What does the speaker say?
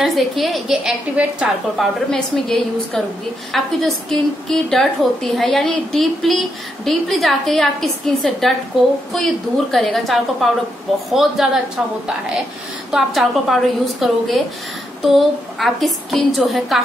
देखिए ये activate charcoal powder मैं इसमें ये यूज करूंगी। आपकी जो स्किन की डर्ट होती है, यानी डीपली डीपली जाके ये आपकी स्किन से डर्ट को ये दूर करेगा। चारकोल पाउडर बहुत ज्यादा अच्छा होता है, तो आप charcoal powder use करोगे तो आपकी स्किन जो है।